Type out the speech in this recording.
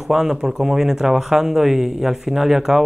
Jugando, por cómo viene trabajando y al final y al cabo.